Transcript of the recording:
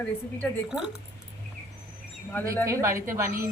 রেসিপিটা দেখুন, ভালো লাগলে বাড়িতে বানিয়ে।